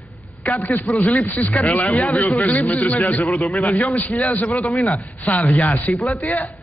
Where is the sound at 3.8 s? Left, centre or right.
Left.